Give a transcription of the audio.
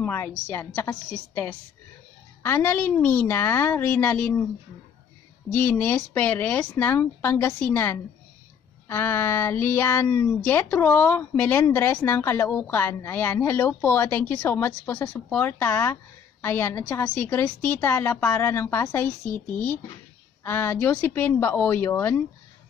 Marge, yan. Tsaka si Sis Tess. Annalyn Mina, Rinalyn Gines Perez ng Pangasinan. Lian Jetro Melendres ng Caloocan. Ayan, hello po. Thank you so much po sa suporta. Ayan, at saka si Cristita Lapara ng Pasay City. Josephine Baoyon.